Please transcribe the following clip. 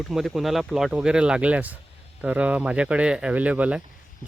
मध्ये कोणाला प्लॉट वगैरे लागल्यास तर माझ्याकडे अवेलेबल आहे.